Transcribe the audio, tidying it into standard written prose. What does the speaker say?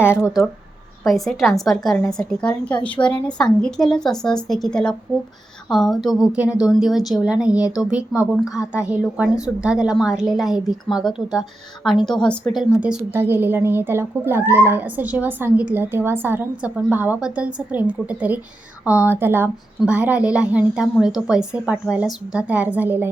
तयार होतो पैसे ट्रान्सफर करण्यासाठी, कारण की ऐश्वर्याने सांगितलेलंच असं असते की त्याला खूप तो भुकेने 2 दिवस जेवला नाही आहे, तो भीक मागून खात आहे, लोकांनीसुद्धा त्याला मारलेला आहे, भीक मागत होता आणि तो हॉस्पिटलमध्ये सुद्धा गेलेला नाही आहे, त्याला खूप लागलेलं आहे. असं जेव्हा सांगितलं तेव्हा सारंगचं पण भावाबद्दलचं प्रेम कुठेतरी त्याला बाहेर आलेलं आहे आणि त्यामुळे तो पैसे पाठवायलासुद्धा तयार झालेला आहे.